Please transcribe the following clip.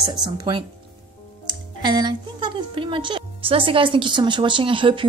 At some point. And then I think that is pretty much it. So that's it, guys. Thank you so much for watching. I hope you